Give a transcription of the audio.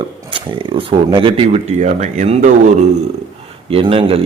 So நெகட்டிவிட்டியான எந்த ஒரு எண்ணங்கள்.